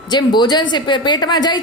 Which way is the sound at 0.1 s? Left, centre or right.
Centre.